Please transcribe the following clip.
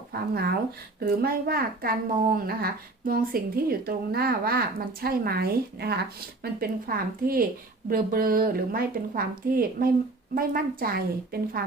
ความเหงา หรือไม่ว่าการมองนะคะ มองสิ่งที่อยู่ตรงหน้าว่ามันใช่ไหมนะคะ มันเป็นความที่เบลอๆหรือไม่เป็นความที่ไม่มั่นใจเป็นความ